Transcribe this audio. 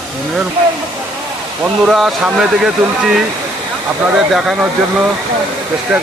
বন্ধুরা, সামনে থেকে তুলছি আপনাদের দেখানোর জন্য চেষ্টা।